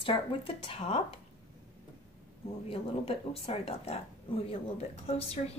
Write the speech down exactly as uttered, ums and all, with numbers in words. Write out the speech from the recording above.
Start with the top. Move you a little bit, oh, sorry about that. Move you a little bit closer here.